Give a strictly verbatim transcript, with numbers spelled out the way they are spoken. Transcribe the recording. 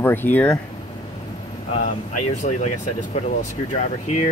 Over here, um, I usually, like I said, just put a little screwdriver here.